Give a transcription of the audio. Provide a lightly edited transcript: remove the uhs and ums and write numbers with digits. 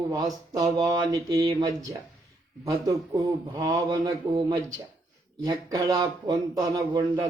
వాస్తవానికి మధ్య, బతుకు భావనకు మధ్య ఎక్కడా పొంతన ఉండదు.